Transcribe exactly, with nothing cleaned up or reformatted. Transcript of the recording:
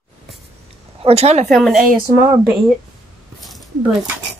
We're trying to film an A S M R bit, but.